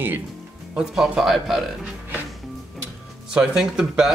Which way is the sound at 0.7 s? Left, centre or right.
Centre.